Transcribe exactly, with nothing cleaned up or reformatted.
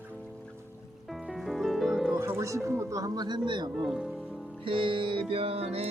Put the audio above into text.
또 오늘 또 하고 싶은 것도 한번 했네요. 해변에.